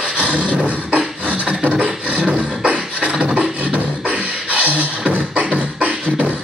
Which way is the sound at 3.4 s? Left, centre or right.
Right.